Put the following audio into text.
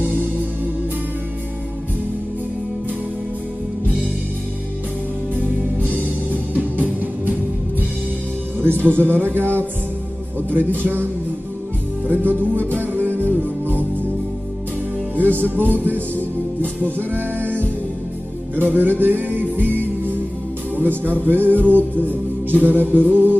Rispose la ragazza, ho 13 anni, 32 perle nella notte, e se potessi ti sposerei per avere dei figli, con le scarpe rotte girerebbero.